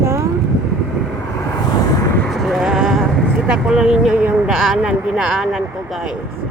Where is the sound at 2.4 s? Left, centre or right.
Centre.